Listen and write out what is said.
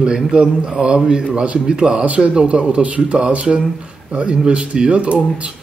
Ländern, wie weiß ich, Mittelasien oder Südasien investiert und